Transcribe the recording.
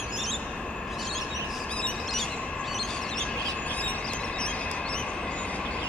(no speech)